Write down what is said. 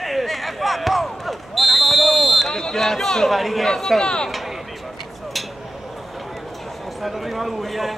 Che cazzo fa richiesta? Spostato prima lui, eh.